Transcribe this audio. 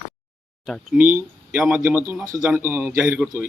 मी या माध्यमातून असं जाहीर करतोय.